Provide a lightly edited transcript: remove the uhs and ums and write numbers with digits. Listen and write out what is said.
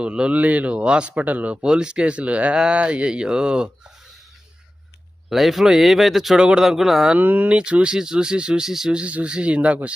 లొల్లీలు, hospital, police కేసులు. అయ్యయ్యో, లైఫ్లో ఏవైతే చూడకూడదు అనుకున్నా అన్నీ చూసి చూసి చూసి చూసి చూసి ఇందాక.